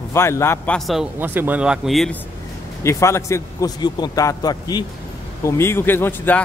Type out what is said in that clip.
Vai lá, passa uma semana lá com eles e fala que você conseguiu contato aqui comigo, que eles vão te dar.